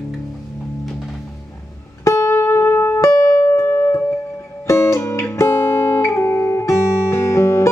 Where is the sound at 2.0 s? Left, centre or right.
Left.